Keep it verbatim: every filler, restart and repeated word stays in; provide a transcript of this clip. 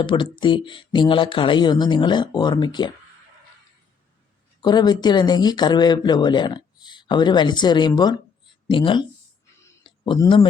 പ്പെടുത്തി നിങ്ങളെ കളയുമെന്ന് നിങ്ങൾ ഓർമ്മിക്കുക. കുറേ വ്യക്തികൾ എന്തെങ്കിൽ കറിവേപ്പില പോലെയാണ്. അവർ വലിച്ചെറിയുമ്പോൾ നിങ്ങൾ ഒന്നും.